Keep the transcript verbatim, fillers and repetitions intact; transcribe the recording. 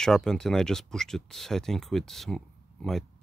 Sharpened, and I just pushed it, I think, with my